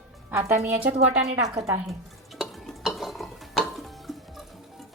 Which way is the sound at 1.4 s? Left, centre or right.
Right.